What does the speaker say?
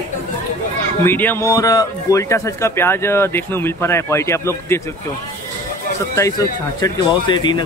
Medium और गोल्टा size का प्याज देखने को मिल पा रहा है। क्वालिटी आप लोग देख सकते हो। 2766 के भाव से 3।